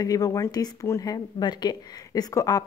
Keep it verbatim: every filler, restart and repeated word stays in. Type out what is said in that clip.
तकरीबन one teaspoon है भर के। इसको आप।